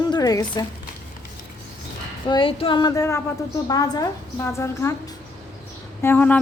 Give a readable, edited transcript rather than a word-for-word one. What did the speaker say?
ধরে গেছে। তো এই তো আমাদের আপাতত বাজার ঘাট। এখন।